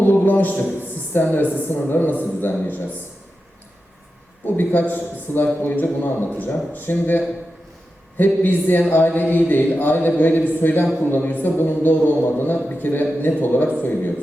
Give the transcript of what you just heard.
Vurgulamıştık. Sistemler arası sınırları nasıl düzenleyeceğiz? Bu birkaç slide boyunca bunu anlatacağım. Şimdi hep biz diyen aile iyi değil. Aile böyle bir söylem kullanıyorsa bunun doğru olmadığını bir kere net olarak söylüyoruz.